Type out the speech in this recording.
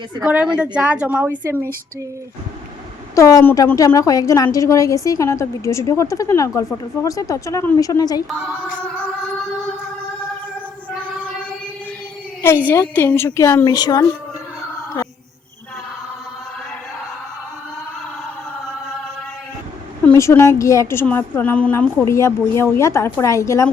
ঘরের মধ্যে যা জমা হইছে মিষ্টি। তো মোটামুটি আমরা কয়েকজন আন্টির ঘরে গেছি, এখানে তো ভিডিও শিডিও করতে পারতো না, গল্প টল্প করছে। তো চলো এখন মিশনে যাই। এই যে তিনসুকিয়া মিশন। মিশনে গিয়ে একটা সময় প্রণাম উনাম করিয়া বইয়া উইয়া তারপরে আই গেলাম।